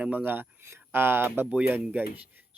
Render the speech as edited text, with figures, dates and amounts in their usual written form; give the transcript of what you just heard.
Ng mga babuyan, guys.